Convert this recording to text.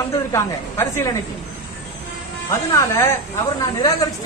வந்திருக்காங்க பரிசீலனைக்கு. அதனால அவர் நான் நிராகரிச்சு.